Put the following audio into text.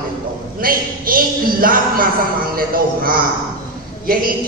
लेता हूँ, नहीं 1 लाख मासा मांग लेता हूँ। हाँ, यही।